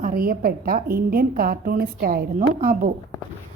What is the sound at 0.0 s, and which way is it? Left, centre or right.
A woman's voice, right.